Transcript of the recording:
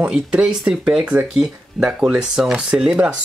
E três tripacks aqui da coleção Celebrações.